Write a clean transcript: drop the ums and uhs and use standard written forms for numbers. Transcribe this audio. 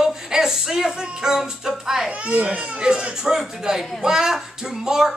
and see if it comes to pass. Yes. It's the truth today. Why? To mark.